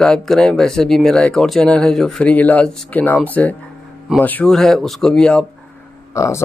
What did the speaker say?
करें। वैसे भी मेरा एक और चैनल है जो फ्री इलाज के नाम से मशहूर है, उसको भी आप।